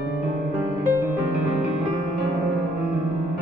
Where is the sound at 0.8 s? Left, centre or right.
Centre.